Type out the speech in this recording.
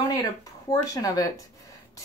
Donate a portion of it.